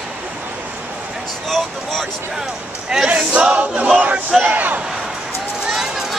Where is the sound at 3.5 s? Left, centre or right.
Right.